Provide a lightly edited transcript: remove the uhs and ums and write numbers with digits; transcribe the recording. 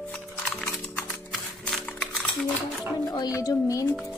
ये अटैचमेंट और ये जो मेन